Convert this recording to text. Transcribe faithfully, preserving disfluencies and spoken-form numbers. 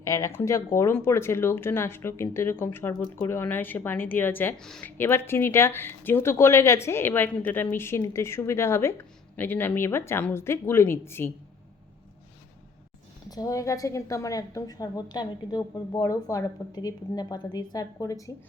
আর এখন যা গরম পড়েছে, লোকজন আসলেও কিন্তু এরকম শরবত করে অনায়াসে বানিয়ে দেওয়া যায়। এবার চিনিটা যেহেতু গলে গেছে, এবার কিন্তু এটা মিশিয়ে নিতে সুবিধা হবে, ওই জন্য আমি এবার চামচ দিয়ে গুলে নিচ্ছি। আচ্ছা, হয়ে গেছে কিন্তু আমার একদম শরবতটা। আমি কিন্তু উপর বরফ আর ওপর থেকে পুদিনা পাতা দিয়ে সার্ভ করেছি।